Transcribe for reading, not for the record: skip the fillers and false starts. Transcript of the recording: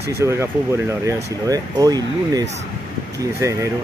Sí se juega fútbol en la barriada de Siloé, hoy lunes 15 de enero.